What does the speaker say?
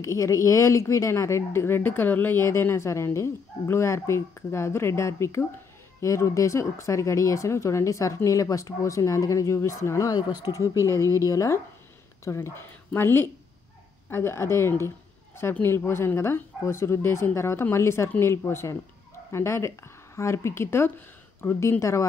ఏ liquid అయినా red కలర్లో ఏదైనా సరే అండి, బ్లూ హార్పిక్ కాదు రెడ్ హార్పిక్ ఏ రుద్దేసి ఒకసారి కడిగేసాను. చూడండి, సర్ఫ్ నీళ్ళే ఫస్ట్ పోసింది, అందుకని చూపిస్తున్నాను, అది ఫస్ట్ చూపించలేదు వీడియోలో. చూడండి, మళ్ళీ అదే అండి, సర్ఫ్ నీళ్ళు పోసాను కదా, పోసి రుద్దేసిన తర్వాత మళ్ళీ సర్ఫ్ నీళ్ళు పోసాను. అంటే హార్పిక్తో రుద్దిన తర్వాత.